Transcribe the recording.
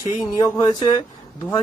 সেই নিয়োগ হয়েছে।